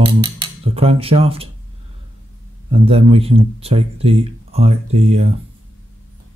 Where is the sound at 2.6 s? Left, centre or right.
Centre.